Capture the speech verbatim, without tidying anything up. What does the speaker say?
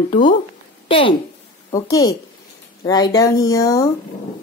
To ten. Okay. Write down here.